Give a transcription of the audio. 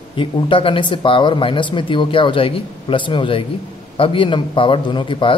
ये उल्टा करने से पावर माइनस में थी वो क्या हो जाएगी, प्लस में हो जाएगी। अब ये पावर दोनों के पास।